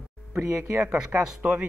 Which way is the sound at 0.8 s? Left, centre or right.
Centre.